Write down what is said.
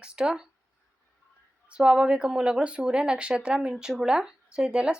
Next ಸ್ವಾಭಾವಿಕ ಮೂಲಗಳು ಸೂರ್ಯ, ನಕ್ಷತ್ರ, ಮಿಂಚುಹುಳ. ಸೊ ಇದೆಲ್ಲ.